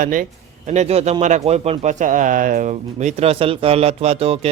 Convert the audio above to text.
નહીં. અને જો તમારા કોઈ પણ મિત્ર સર્કલ અથવા તો કે.